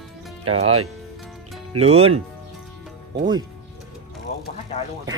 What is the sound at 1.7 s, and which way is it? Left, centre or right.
Speech, centre.